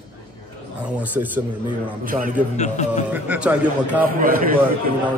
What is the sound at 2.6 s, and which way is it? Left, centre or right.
Speech, left.